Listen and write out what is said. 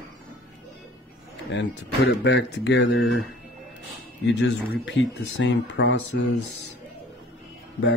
And to put it back together, you just repeat the same process back.